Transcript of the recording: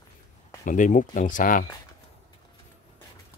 Mình đi múc đằng xa.